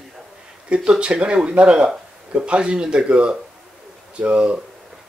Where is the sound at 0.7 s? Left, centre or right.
Right.